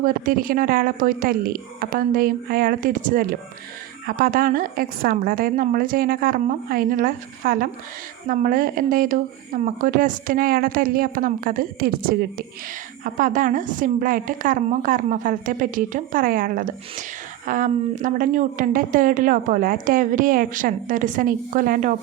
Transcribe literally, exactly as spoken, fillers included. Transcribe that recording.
വെറുതെ ഇരിക്കുന്ന ഒരാളെ പോയി തല്ലി, അപ്പോൾ എന്ത് ചെയ്യും? അയാൾ തിരിച്ച് തല്ലും. അപ്പോൾ അതാണ് എക്സാമ്പിൾ. അതായത് നമ്മൾ ചെയ്യുന്ന കർമ്മം, അതിനുള്ള ഫലം. നമ്മൾ എന്ത് ചെയ്തു? നമുക്കൊരു രസത്തിന് അയാളെ തല്ലി, അപ്പോൾ നമുക്കത് തിരിച്ച് കിട്ടി. അപ്പോൾ അതാണ് സിമ്പിളായിട്ട് കർമ്മം കർമ്മഫലത്തെ പറ്റിയിട്ടും പറയാനുള്ളത്. നമ്മുടെ ന്യൂട്ടന്റെ തേർഡ് ലോ പോലെ, at every action there is an equal and.